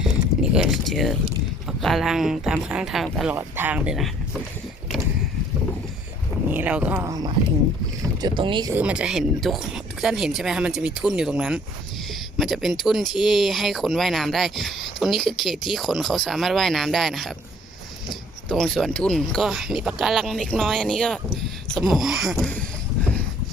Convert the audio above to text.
นี่ก็เจอปะการังตามข้างทางตลอดทางเลยนะ นี่เราก็มาถึงจุดตรงนี้คือมันจะเห็นทุกท่านเห็นใช่ไหมคะมันจะมีทุ่นอยู่ตรงนั้น มันจะเป็นทุ่นที่ให้คนว่ายน้ำได้ ตรงนี้คือเขตที่คนเขาสามารถว่ายน้ำได้นะครับ ตรงส่วนทุ่นก็มีปะการังเล็กน้อย อันนี้ก็สมอ